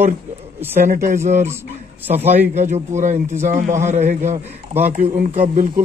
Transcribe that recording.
और सैनिटाइजर्स, सफाई का जो पूरा इंतजाम वहां रहेगा, बाकी उनका बिल्कुल।